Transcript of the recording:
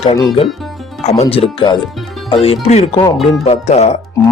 கண்கள் அமைஞ்சிருக்காது. அது எப்படி இருக்கும் அப்படின்னு பார்த்தா,